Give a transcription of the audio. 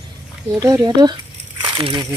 เดี๋ยวเด้อ เดี๋ยวเด้อ